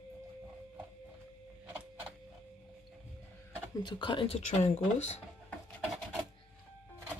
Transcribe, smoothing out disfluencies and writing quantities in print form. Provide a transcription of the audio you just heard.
I'm to cut into triangles.